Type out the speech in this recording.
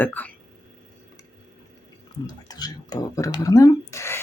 Давайте вже його перевернемо.